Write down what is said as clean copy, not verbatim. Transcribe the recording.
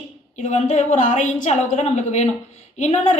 இது வந்து ஒரு அரை இன்ச் அளவுக்கு தான் நம்மளுக்கு வேணும். இன்னொன்று.